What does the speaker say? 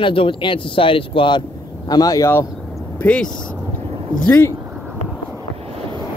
With Ant Society Squad. I'm out, y'all. Peace. Yeet.